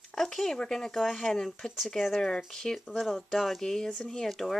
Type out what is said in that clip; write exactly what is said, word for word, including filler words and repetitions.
Okay, we're gonna go ahead and put together our cute little doggy. Isn't he adorable?